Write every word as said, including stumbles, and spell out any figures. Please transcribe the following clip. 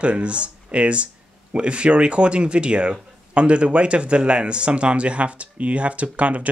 Happens is if you're recording video, under the weight of the lens, sometimes you have to you have to kind of just